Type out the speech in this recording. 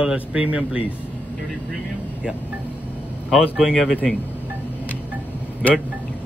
Premium, please. 30 premium? Yeah. How's going everything? Good?